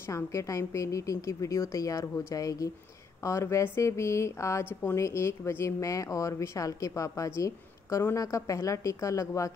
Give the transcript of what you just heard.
शाम के टाइम पे नीटिंग की वीडियो तैयार हो जाएगी। और वैसे भी आज 12:45 बजे मैं और विशाल के पापा जी कोरोना का पहला टीका लगवा।